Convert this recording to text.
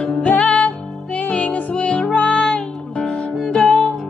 That things will rhyme. Don't.